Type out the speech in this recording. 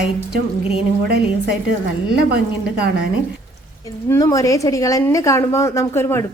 വൈറ്റും ഗ്രീനും കൂടെ ലീവ്സായിട്ട് നല്ല ഭംഗിയുണ്ട് കാണാൻ. എന്നും ഒരേ ചെടികൾ തന്നെ കാണുമ്പോൾ നമുക്കൊരു മടുപ്പ്.